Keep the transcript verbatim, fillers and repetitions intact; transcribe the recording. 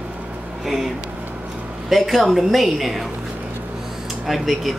And they come to me now. Like they get.